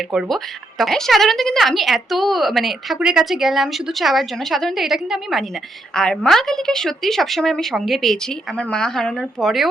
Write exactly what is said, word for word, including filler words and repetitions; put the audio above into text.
করবো। তখন সাধারণত কিন্তু আমি এত মানে ঠাকুরের কাছে গেলাম শুধু চাওয়ার জন্য, সাধারণত এটা কিন্তু আমি মানি না। আর মা কালীকে সত্যিই সবসময় আমি সঙ্গে পেয়েছি। আমার মা হারানোর পরেও।